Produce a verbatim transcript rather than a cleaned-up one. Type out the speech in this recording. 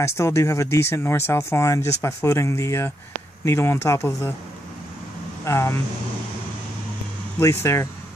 I still do have a decent north-south line just by floating the uh, needle on top of the um, leaf there.